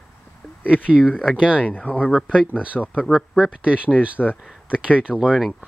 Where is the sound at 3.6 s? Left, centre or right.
Right.